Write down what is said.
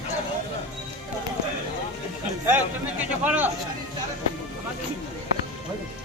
তুমি কিছু করো।